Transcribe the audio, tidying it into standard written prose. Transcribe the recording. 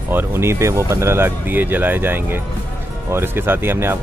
और उन्हीं पे वो 15 लाख दिए जलाए जाएंगे। और इसके साथ ही हमने आपको